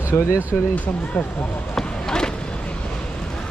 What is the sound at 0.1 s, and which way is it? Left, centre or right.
Speech, left.